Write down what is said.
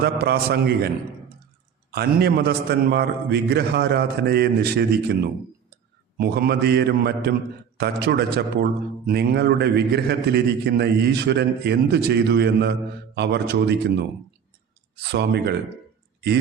മതപ്രാസംഗികൻ: അന്യമതസ്ഥന്മാർ വിഗ്രഹാരാധനയെ നിഷേധിക്കുന്നു. മുഹമ്മദീയരും മറ്റും തച്ചുടച്ചപ്പോൾ നിങ്ങളുടെ വിഗ്രഹത്തിലിരിക്കുന്ന ഈശ്വരൻ എന്തു ചെയ്തു എന്ന് അവർ ചോദിക്കുന്നു. സ്വാമികൾ: